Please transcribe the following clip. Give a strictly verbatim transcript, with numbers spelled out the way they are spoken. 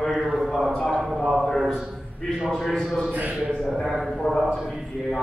Familiar with what I'm talking about, there's regional trade associations that then report up to V P A.